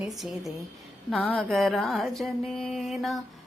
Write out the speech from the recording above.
ನಾಗರಾಜನೇನ.